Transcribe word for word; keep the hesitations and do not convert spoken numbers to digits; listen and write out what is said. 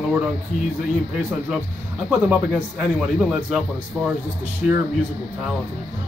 Lord on keys, Ian Paice on drums. I put them up against anyone, even Led Zeppelin, as far as just the sheer musical talent. And